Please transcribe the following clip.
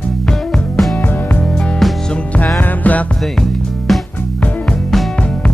Sometimes I think.